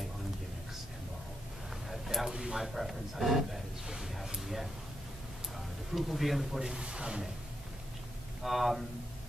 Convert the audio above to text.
On gimmicks and borrowing. That would be my preference. I hope that is what we have in the end. The proof will be in the pudding come May.